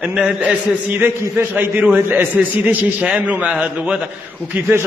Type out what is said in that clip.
ان هاد الأساتذة كيفاش غيديروا، هاد الأساتذة يتعاملوا مع هذا الوضع وكيفاش.